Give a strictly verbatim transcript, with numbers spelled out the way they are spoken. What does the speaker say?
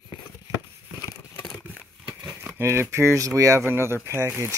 And it appears we have another package.